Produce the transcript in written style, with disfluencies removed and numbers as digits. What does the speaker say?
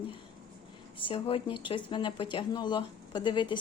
Сьогодні щось мене потягнуло подивитися.